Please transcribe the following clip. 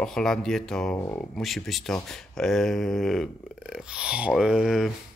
O Holandię, to musi być to.